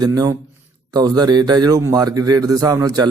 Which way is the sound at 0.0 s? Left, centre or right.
Centre.